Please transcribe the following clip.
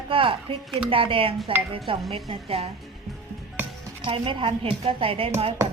ก็พริกจินดาแดงใส่ไป2 เม็ดนะจ๊ะ ใครไม่ทานเผ็ดก็ใส่ได้น้อยกว่า